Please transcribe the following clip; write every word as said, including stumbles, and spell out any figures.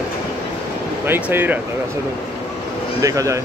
Bike सही रहता है वैसे तो देखा जाए।